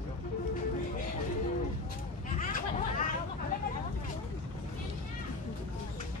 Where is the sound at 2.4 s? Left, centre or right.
Left.